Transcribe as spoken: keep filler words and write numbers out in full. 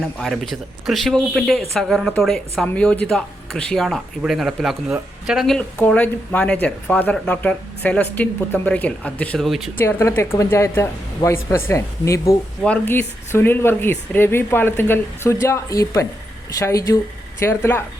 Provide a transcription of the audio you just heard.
ആരംഭിച്ചത്. കൃഷിവകുപ്പിന്റെ സഹകരണത്തോടെ സംയോജിത കൃഷിയാണ് ഇവിടെ നടപ്പിലാക്കുന്നത്. ചടങ്ങിൽ college manager father doctor Celestine Puthenpurackal അധ്യക്ഷത വഹിച്ചു. ചേർത്തല തെക്ക് പഞ്ചായത്ത് വൈസ് പ്രസിഡന്റ് നിബു വർഗീസ്, സുനിൽ വർഗീസ്, രവി പാലത്തിങ്കൽ, സുജ ഈപ്പൻ, ഷൈജു, ചേർത്തല.